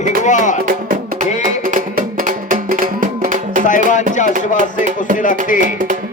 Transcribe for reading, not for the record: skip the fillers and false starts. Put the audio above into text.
हिगवान हे साहेबांच्या शुभ हस्ते कुस्ती लागते.